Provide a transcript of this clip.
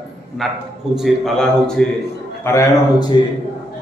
ନାଟ ହଉଛେ, ପାଲା ହଉଛେ, ପାରାୟଣ ହଉଛେ।